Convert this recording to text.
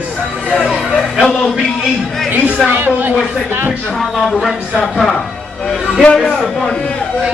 LOVE. Eastside Boys, take a picture, hotlavarecords.com. Yeah. It's the money.